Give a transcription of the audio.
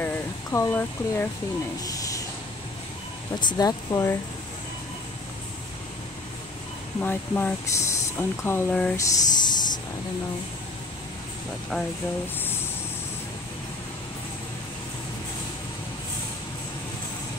Color clear finish. What's that for? White marks on colors. I don't know. What are those?